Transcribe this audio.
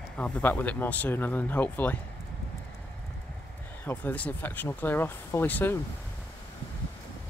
I'll be back with it more sooner than hopefully. Hopefully this infection will clear off fully soon.